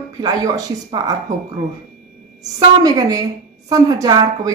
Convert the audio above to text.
Phi la ïoh 120 klur. Sam ïa kane 5000 kawei.